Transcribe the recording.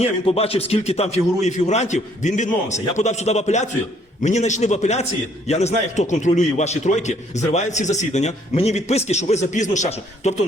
Він побачив, скільки там фігурує фігурантів, він відмовився. Я подав сюди в апеляцію. Мені знайшли в апеляції, я не знаю, хто контролює ваші тройки, зривають ці засідання, мені відписки, що ви запізно шашу. Тобто